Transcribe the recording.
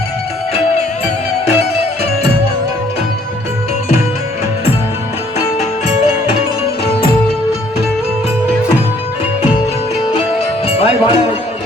ભાઈ ભાઈ.